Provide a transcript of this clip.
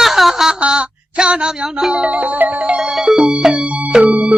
ချာနာပြောင်းတော့။